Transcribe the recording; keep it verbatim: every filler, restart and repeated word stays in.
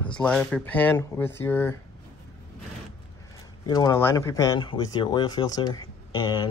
Just line up your pan with your, you're gonna wanna line up your pan with your oil filter and